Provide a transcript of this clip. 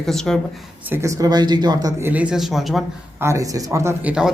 Sec square 22 degree, অর্থাৎ LHS সমান সমান RHS, অর্থাৎ এটাও।